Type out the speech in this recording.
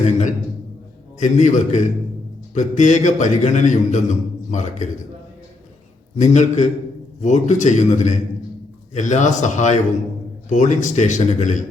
ജനങ്ങൾ എന്നിവർക്ക് പ്രത്യേക പരിഗണനയുണ്ടെന്നും മറക്കരുത്. നിങ്ങൾക്ക് വോട്ട് ചെയ്യുന്നതിന് എല്ലാ സഹായവും പോളിംഗ് സ്റ്റേഷനുകളിൽ.